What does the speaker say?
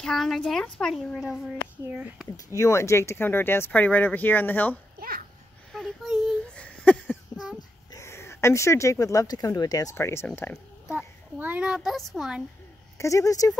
Counter dance party right over here. You want Jake to come to our dance party right over here on the hill? Yeah. Pretty please. I'm sure Jake would love to come to a dance party sometime. But why not this one? Because he lives too